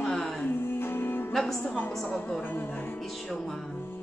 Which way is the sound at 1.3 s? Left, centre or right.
Centre.